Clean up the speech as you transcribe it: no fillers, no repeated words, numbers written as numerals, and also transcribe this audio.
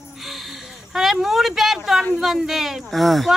Array 3 பேர் தொடர்ந்து வந்து.